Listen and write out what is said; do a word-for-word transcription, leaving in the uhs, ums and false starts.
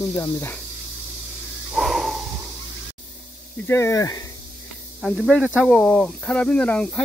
준비합니다. 이제 안전벨트 차고 카라비너랑 팔.